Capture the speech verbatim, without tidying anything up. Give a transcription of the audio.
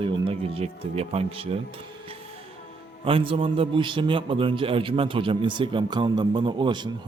Yoluna girecektir yapan kişilerin. Aynı zamanda bu işlemi yapmadan önce Ercüment Hocam Instagram kanalından bana ulaşın.